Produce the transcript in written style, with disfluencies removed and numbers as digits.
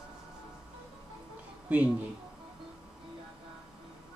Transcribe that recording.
Quindi.